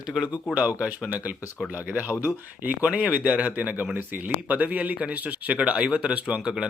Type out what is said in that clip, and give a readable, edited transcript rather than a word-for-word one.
ಗಳಿಗೂ ಕೂಡ ಅವಕಾಶವನ್ನು ಕಲ್ಪಿಸಿಕೊಡಲಾಗಿದೆ. ಹೌದು, ಈ ಕೊನೆಯ ವಿದ್ಯಾರ್ಹತೆಯನ್ನು ಗಮನಿಸಿ. ಇಲ್ಲಿ ಪದವಿಯಲ್ಲಿ ಕನಿಷ್ಠ 50% ಅಂಕಗಳನ್ನು.